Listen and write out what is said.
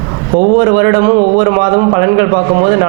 ஒவ்வொரு வருடமும் ஒவ்வொரு மாதமும் பலன்கள் பார்க்கும்போது.